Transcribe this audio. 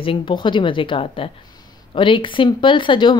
बहुत ही मज़े का आता है। और एक सिंपल सा जो।